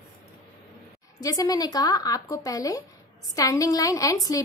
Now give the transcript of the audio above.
जैसे मैंने कहा आपको पहले standing line and sleep.